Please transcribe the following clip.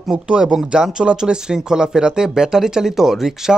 মুক্ত এবং যান চলাচলের শৃঙ্খলা ফেরাতে ব্যাটারি চালিত রিকশা